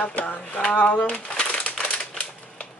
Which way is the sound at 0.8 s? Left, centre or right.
Left.